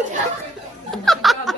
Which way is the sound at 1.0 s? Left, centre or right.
Centre.